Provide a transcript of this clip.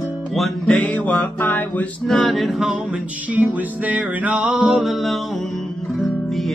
One day while I was not at home and she was there and all alone, the